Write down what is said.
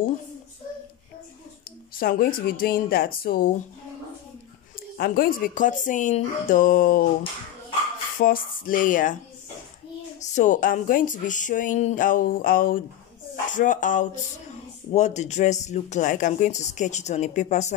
So I'm going to be doing that. So I'm going to be cutting the first layer. So I'm going to be showing, I'll draw out what the dress look like. I'm going to sketch it on a paper. So